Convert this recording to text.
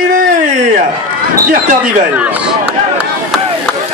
Pierre Tardivel.